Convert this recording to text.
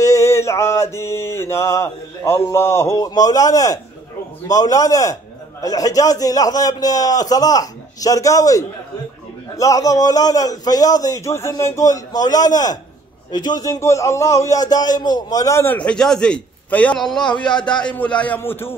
العادين. الله مولانا، مولانا الحجازي، لحظة يا ابن صلاح شرقاوي، لحظة مولانا الفياضي، يجوز ان نقول مولانا، يجوز نقول الله يا دائم، مولانا الحجازي فيا الله يا دائم لا يموت.